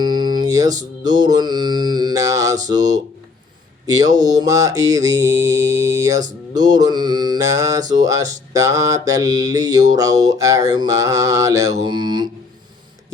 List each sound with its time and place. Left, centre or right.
0.0 s music: centre
1.0 s mantra: centre